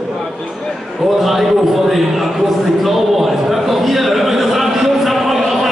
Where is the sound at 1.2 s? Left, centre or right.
Centre.